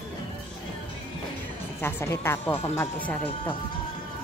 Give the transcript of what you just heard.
Nagsasalita po ako mag-isa rito.